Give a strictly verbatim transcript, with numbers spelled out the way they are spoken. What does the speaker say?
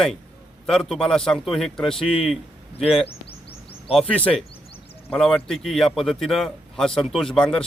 नाही तर तुम्हाला सांगतो, हे कृषी जे ऑफिस आहे, मला वाटते की या पद्धतीनं हा संतोष बांगर.